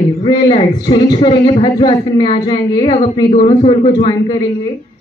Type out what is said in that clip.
Relax, change करेंगे, भद्रासन में आ जाएंगे। अब अपनी दोनों सोल को ज्वाइन करेंगे।